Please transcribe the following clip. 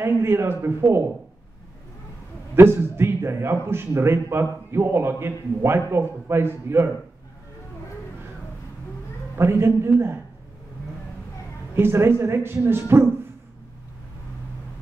Angry at us before. This is D-Day. I'm pushing the red button. You all are getting wiped off the face of the earth. But he didn't do that. His resurrection is proof.